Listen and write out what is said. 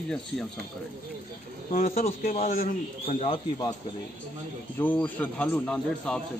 CM साहब करेंगे। Sir उसके बाद अगर हम पंजाब की बात करें, जो श्रद्धालु नांदेड़ साहब से।